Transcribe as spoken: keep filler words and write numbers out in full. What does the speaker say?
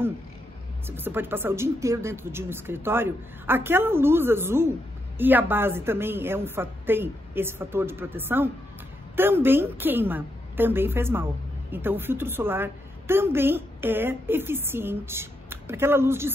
Você pode passar o dia inteiro dentro de um escritório, aquela luz azul, e a base também é um, tem esse fator de proteção, também queima, também faz mal. Então, o filtro solar também é eficiente para aquela luz de